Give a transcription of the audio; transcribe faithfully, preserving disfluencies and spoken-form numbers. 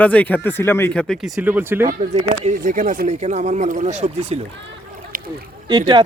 আমরা যে এই খেতে ছিলাম, এই খেতে কি ছিল বলছিলেন? আপনি যেখানে যেখানে আছেন এখানে আমার মনে করেন সবজি ছিল। এটা।